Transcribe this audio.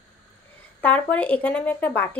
তারপরে এখানে আমি একটা বাটি।